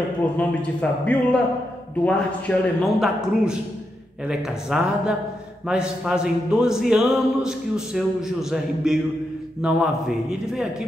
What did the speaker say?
Por nome de Fabíola Duarte Alemão da Cruz. Ela é casada, mas fazem 12 anos que o seu José Ribeiro não a vê. Ele veio aqui.